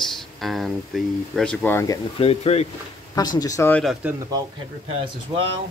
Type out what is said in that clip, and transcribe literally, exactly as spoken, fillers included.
And the reservoir and getting the fluid through. Passenger side, I've done the bulkhead repairs as well.